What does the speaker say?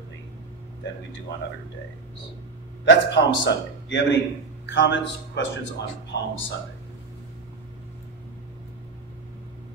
Than we do on other days. That's Palm Sunday. Do you have any comments, questions on Palm Sunday?